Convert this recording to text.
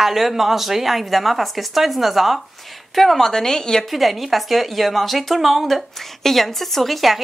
à le manger, hein, évidemment, parce que c'est un dinosaure. Puis à un moment donné, il n'y a plus d'amis parce qu'il a mangé tout le monde. Et il y a une petite souris qui arrive.